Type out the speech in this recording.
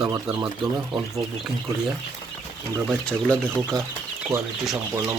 কথাবার্তার মাধ্যমে অল্প বুকিং করিয়া। আমরা বাচ্চাগুলা দেখউক্কা, কোয়ালিটি সম্পন্ন।